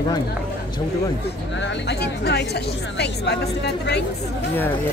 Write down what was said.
Rein. Did you hold the reins? I didn't know, I touched his face, but I must have had the reins. Yeah.